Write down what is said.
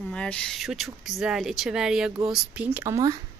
Var. Şu çok güzel. Echeveria Ghost Pink ama